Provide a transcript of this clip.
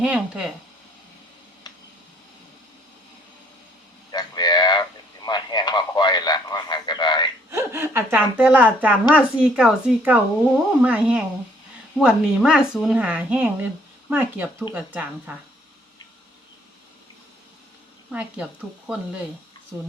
แห้งแท้ จักแล้วสิมาแห้งมาคอยละมาหาก็ได้ อาจารย์แต่ละอาจารย์มา49 49โอ้มาแห้ง งวดนี้มา05แห้งเลยมาเกียบทุกอาจารย์ค่ะ มาเกียบทุกคนเลย